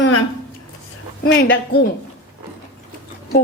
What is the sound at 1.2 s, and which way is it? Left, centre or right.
Speech, left.